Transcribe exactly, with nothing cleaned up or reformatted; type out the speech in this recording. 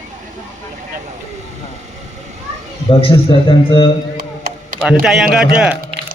बक्षीसदात्यांचं. आता अंगाचं.